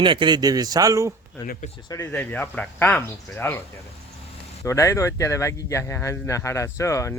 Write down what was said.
એને કરી દેવી ચાલુ અને પછી સડી જાય આપણા કામ ઉપર. હાલો ત્યારે તો ડાયરો અત્યારે વાગી ગયા છે સાંજના 6:30 અને.